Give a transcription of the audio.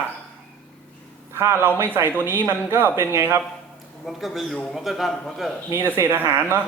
ถ้าเราไม่ใส่ตัวนี้มันก็เป็นไงครับ มันก็ไปอยู่มันก็นั่นมันก็ มีแต่เศษอาหารเนาะ